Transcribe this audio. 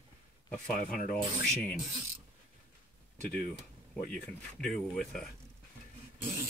a $500 machine to do what you can do with a